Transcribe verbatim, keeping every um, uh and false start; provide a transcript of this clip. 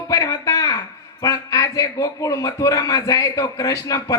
ઉપર હતા, પણ આજે ગોકુળ મથુરામાં જાય તો કૃષ્ણ.